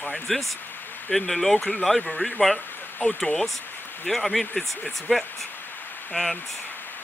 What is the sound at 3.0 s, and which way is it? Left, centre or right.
Speech, left.